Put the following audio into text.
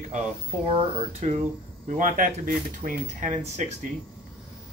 Of 4 or 2. We want that to be between 10 and 60.